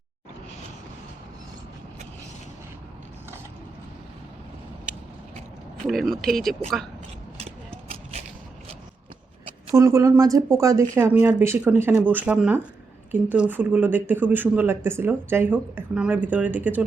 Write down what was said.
ফুলের মধ্যে এই যে পোকা, ফুলগুলোর মাঝে পোকা দেখে আমি আর বেশিক্ষণ এখানে বসলাম না, কিন্তু ফুলগুলো দেখতে খুবই সুন্দর লাগতেছিল। যাই হোক, এখন আমরা ভিতরের দিকে চলে।